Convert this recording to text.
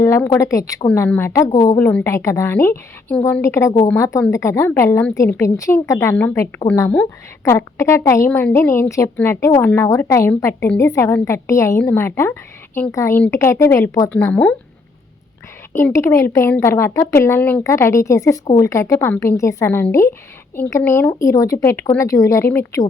బెల్లం కూడా తెచ్చుకున్నాను అనమాట, గోవులు ఉంటాయి కదా అని. ఇంకోండి ఇక్కడ గోమాత ఉంది కదా, బెల్లం తినిపించి ఇంకా దండం పెట్టుకున్నాము. కరెక్ట్గా టైం అండి, నేను చెప్పినట్టే 1 అవర్ టైం పట్టింది, 7:30 అయిందన్నమాట. ఇంకా ఇంటికైతే వెళ్ళిపోతున్నాము. ఇంటికి వెళ్ళిపోయిన తర్వాత పిల్లల్ని ఇంకా రెడీ చేసి స్కూల్కి అయితే పంపించేశానండి. ఇంకా నేను ఈరోజు పెట్టుకున్న జ్యువెలరీ మీకు.